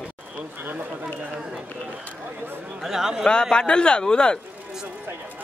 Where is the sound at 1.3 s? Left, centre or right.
Centre.